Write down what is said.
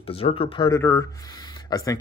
Berserker Predator. I think